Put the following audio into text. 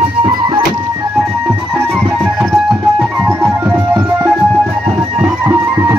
(no speech)